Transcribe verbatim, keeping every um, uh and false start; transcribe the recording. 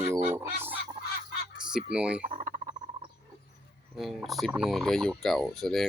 อยู่ สิบหน่วย สิบหน่วยเหลืออยู่เก้าแสดง